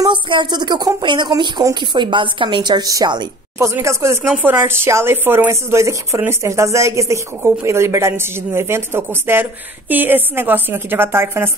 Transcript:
Mostrar tudo que eu comprei na Comic Con, que foi basicamente Art Alley. Tipo, as únicas coisas que não foram Art Alley foram esses dois aqui que foram no stand da Zeg, esse daqui que eu comprei da Liberdade nesse no evento, então eu considero. E esse negocinho aqui de Avatar, que foi na